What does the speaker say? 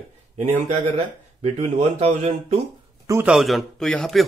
यानी हम क्या कर रहे हैं, बिटवीन 1000 टू 2000। तो यहाँ पे।